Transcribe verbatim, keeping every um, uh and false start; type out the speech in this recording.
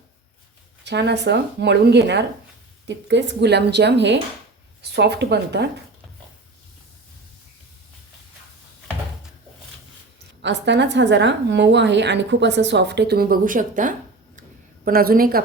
छान असं मळून घेणार, तितकेच गुलाबजाम हे सॉफ्ट बनतात. असतानाच हा जरा मऊ आहे आणि खूप असं सॉफ्ट आहे, तुम्ही बघू शकता. पण अजून एक.